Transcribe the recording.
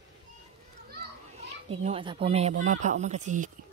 เด็กน้อยถ้าพ่อแม่บ่มาเผามันก็สิ